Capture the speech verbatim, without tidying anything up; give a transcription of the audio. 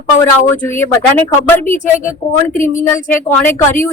અપાવરાવવો જોઈએ. બધાને ખબર બી છે કે કોણ ક્રિમિનલ છે, કોણે કર્યું.